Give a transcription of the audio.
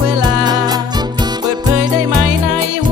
เวลา เปิดเผยได้ไหมใน